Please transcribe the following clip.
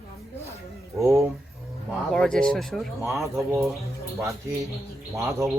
ওম বড় শ্বশুর। মাধব বাচি মাধব।